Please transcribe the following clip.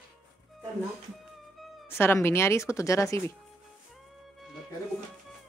शर्म भी नहीं आ रही इसको तो जरा सी भी।